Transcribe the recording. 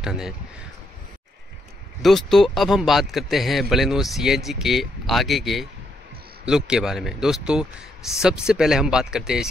है। दोस्तों अब हम बात करते हैं बलेनो CNG के आगे के लुक के बारे में। दोस्तों सबसे पहले हम बात करते हैं।